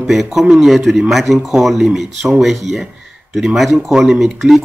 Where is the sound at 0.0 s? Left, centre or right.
Centre.